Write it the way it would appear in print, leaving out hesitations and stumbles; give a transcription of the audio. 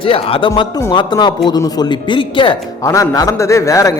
அதை மட்டும் மாத்தினா போதும்னு சொல்லி பிரிக்க, ஆனா நடந்ததே வேறங்க.